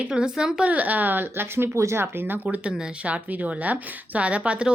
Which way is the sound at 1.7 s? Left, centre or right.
Right.